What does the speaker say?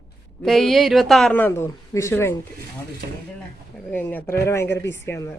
തെയ്യം 26-നാന്ന് തോന്നുന്നു, വിഷു കഴിഞ്ഞിട്ട്. അത് കഴിഞ്ഞ് അത്ര വരെ ഭയങ്കര ബിസിയാണ്.